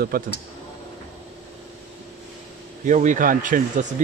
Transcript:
The button. Here we can change the speed.